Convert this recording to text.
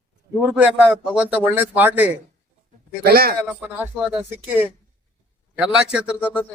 ಇವ್ರಿಗೂ ಎಲ್ಲ ಭಗವಂತ ಒಳ್ಳೇದ್ ಮಾಡ್ಲಿ. ಎಲ್ಲಮ್ಮನ ಆಶೀರ್ವಾದ ಸಿಕ್ಕಿ ಎಲ್ಲಾ ಕ್ಷೇತ್ರದಲ್ಲೂ.